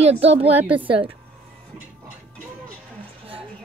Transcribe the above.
A double episode.